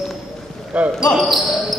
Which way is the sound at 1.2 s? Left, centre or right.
Centre.